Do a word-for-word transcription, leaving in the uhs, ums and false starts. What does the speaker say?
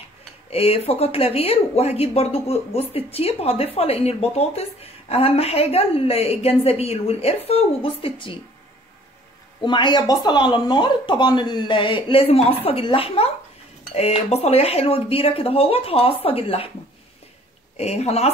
فقط لا غير. وهجيب برضو جوزة الطيب هضيفها لأن البطاطس اهم حاجة الجنزبيل والقرفه وجوزة الطيب. ومعايا بصل على النار، طبعا لازم اعصج اللحمة، بصليه حلوة كبيرة كده اهوت، هعصج اللحمة. هنعصج.